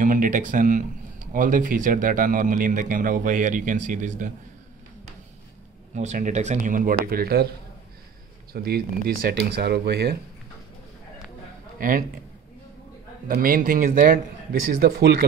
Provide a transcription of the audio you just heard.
Human detection, all the features that are normally in the camera. Over here you can see this, the motion detection, human body filter. So these settings are over here. And the main thing is that this is the full color.